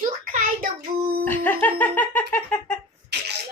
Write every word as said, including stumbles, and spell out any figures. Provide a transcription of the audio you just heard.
ତୁ ଖାଇଦବୁ।